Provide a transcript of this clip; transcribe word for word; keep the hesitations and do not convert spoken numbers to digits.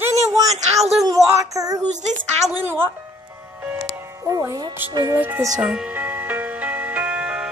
Didn't want Alan Walker. Who's this Alan Walker? Oh, I actually like this song.